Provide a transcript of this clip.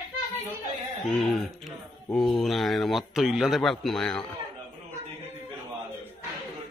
ఓ నాయన మొత్తం ఇల్లంతా పెడుతుంది మా.